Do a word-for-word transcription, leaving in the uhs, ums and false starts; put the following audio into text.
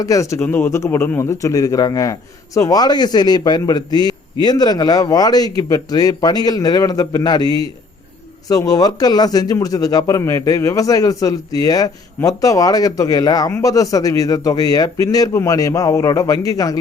கேஸ்ட்டுக்கு வந்து ஒதுக்கப்படும் வந்து சொல்லியிருக்கிறாங்க. ஸோ வாடகை செயலியை பயன்படுத்தி இயந்திரங்களை வாடகைக்கு பெற்று பணிகள் நிறைவடைந்த பின்னாடி, ஸோ உங்கள் ஒர்க்கெல்லாம் செஞ்சு முடிச்சதுக்கு அப்புறமேட்டு விவசாயிகள் செலுத்திய மொத்த வாடகை தொகையில் ஐம்பது சதவீத தொகையை பின்னேற்பு மானியமாக அவங்களோட வங்கி கணக்கில்.